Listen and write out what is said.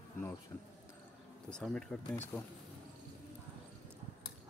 No option. तो submit करते हैं इसको।